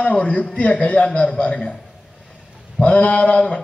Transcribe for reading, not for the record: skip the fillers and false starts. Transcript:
ஒரு யுக்தியை கையாண்டார் பாருங்க. 16வது.